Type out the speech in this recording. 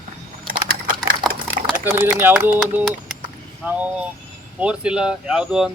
ಯಾಕಂದ್ರೆ ಇದನ್ನು ಯಾವುದೋ ಒಂದು ನಾವು ಫೋರ್ಸ್ ಇಲ್ಲ, ಯಾವುದೋ ಒಂದು.